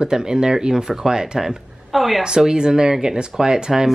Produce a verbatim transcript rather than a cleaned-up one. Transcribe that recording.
Put them in there even for quiet time. Oh, yeah. So he's in there getting his quiet time.